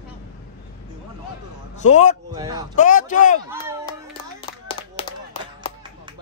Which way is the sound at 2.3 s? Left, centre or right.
Centre.